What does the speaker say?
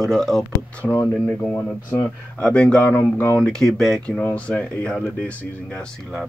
The El Patron, the nigga wanna turn. I been gone, I'm gone to get back, you know what I'm saying? Hey, holiday season, got see live.